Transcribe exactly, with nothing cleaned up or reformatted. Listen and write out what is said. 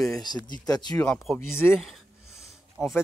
Et cette dictature improvisée, en fait,